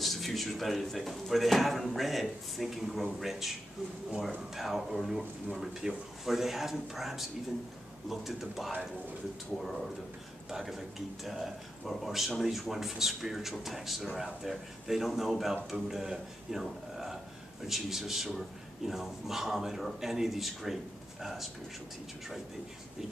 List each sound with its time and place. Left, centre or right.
0.0 s speech: centre
4.6 s speech: centre